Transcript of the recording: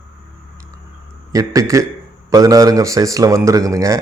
8க்கு 16ங்கிற சைஸில் வந்துருக்குதுங்க.